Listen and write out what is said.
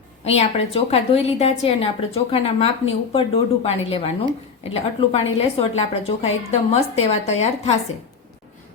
અહીંયા આપણે ચોખા ધોઈ લીધા છે અને આપણે ચોખાના માપની ઉપર દોઢું પાણી લેવાનું, એટલે આટલું પાણી લેશો એટલે આપણે ચોખા એકદમ મસ્ત એવા તૈયાર થશે.